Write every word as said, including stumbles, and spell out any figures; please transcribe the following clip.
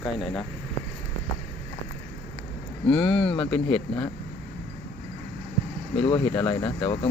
ใกล้หน่อยนะ อืม มันเป็นเห็ดนะฮะ ไม่รู้ว่าเห็ดอะไรนะ แต่ว่าก็